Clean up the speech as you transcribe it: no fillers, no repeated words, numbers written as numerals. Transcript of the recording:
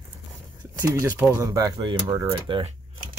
TV just pulls in the back of the inverter right there.